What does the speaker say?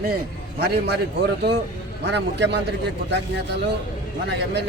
మరీ మరీ కోరుతూ మన ముఖ్యమంత్రికి కృతజ్ఞతలు, మన ఎమ్మెల్యే.